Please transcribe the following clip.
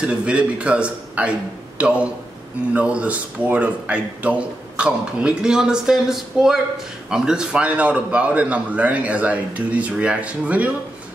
To the video because I don't know the sport of, I don't completely understand the sport. I'm just finding out about it and I'm learning as I do these reaction videos.